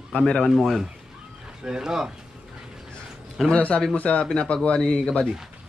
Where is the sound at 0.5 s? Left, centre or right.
Centre.